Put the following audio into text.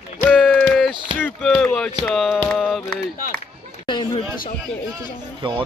We're Super White Army.